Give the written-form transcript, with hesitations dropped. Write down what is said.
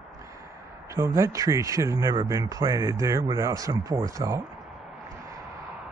So that tree should have never been planted there without some forethought.